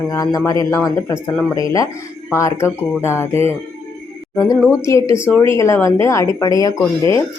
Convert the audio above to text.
அந்த மாதிரி எல்லாம் வந்து பிரசன்ன முறையில் பார்க்கக்கூடாது. வந்து 108 சோழிகளை வந்து அடிப்படையாக கொண்டு.